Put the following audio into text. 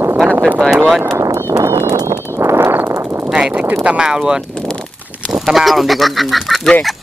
Quá là tuyệt vời luôn. Này thách thức Tam Mao luôn. Tam Mao làm gì con dê.